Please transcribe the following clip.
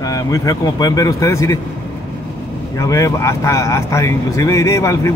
Muy feo, como pueden ver ustedes, mire. Ya ve, hasta inclusive iré, va el.